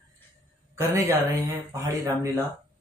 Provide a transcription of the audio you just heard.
करने जा रहे हैं पहाड़ी रामलीला।